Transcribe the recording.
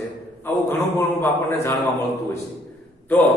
આવું ઘણું ઘણું આપણને જાણવા મળતું હોય છે. તો